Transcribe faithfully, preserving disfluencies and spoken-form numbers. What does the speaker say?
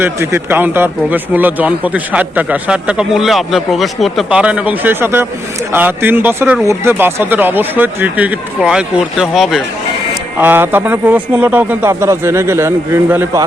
Ticket counter, প্রবেশ মূল্য জনপ্রতি ষাট টাকা। ষাট টাকা মূল্যে আপনি প্রবেশ করতে পারেন এবং সেই সাথে আহ, তিন বছরের ঊর্ধ্বে বাচ্চাদের অবশ্যই টিকিট ক্রয় করতে হবে। আহ, তার মানে প্রবেশ মূল্যটাও কিন্তু আপনারা জেনে গেলেন green valley park.